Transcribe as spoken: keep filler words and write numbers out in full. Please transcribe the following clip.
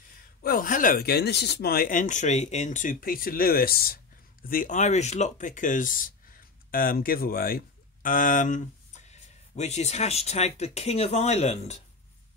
Well, hello again. This is my entry into Peter Lewis, the Irish Lockpickers um, giveaway, um, which is hashtag the King of Ireland.